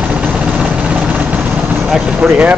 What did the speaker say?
Actually pretty happy.